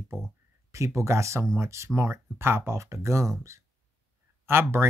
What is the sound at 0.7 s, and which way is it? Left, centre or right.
Speech, right.